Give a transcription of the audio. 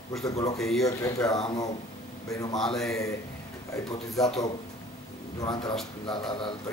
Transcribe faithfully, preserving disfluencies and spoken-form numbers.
Questo è quello che io e Pepe avevamo bene o male ipotizzato durante la, la, la, la, il